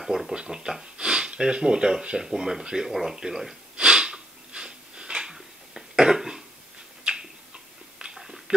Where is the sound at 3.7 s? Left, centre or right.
Right.